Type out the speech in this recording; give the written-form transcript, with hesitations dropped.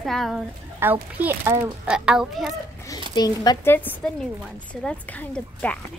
Crown LPS thing, but that's the new one, so that's kind of bad.